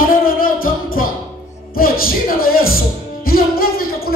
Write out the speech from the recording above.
Maneno yanayotamkwa kwa jina la Yesu, hiyo nguvu.